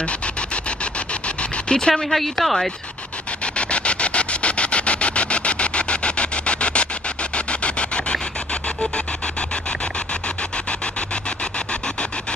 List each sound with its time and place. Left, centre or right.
1.7 s speech: left
2.0 s speech: centre
3.5 s a sound: left